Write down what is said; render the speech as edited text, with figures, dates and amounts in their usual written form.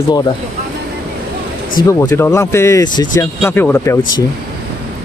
播的，直播我觉得浪费时间，浪费我的表情。